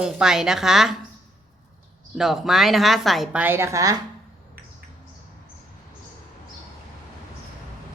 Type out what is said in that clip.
งไปนะคะ ดอกไม้นะคะ ใส่ไปนะคะ